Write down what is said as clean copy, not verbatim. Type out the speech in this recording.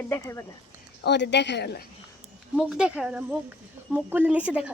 দেখাবে না, ওদের দেখায় না, মুখ দেখায় না, মুখ মুখ করলে নিচে দেখা।